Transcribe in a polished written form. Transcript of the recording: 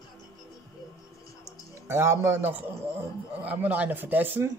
Da haben wir noch eine vergessen.